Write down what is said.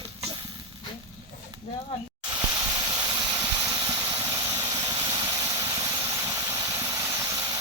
(no speech)